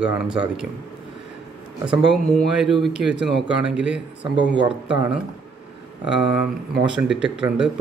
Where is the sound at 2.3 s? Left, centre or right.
Centre.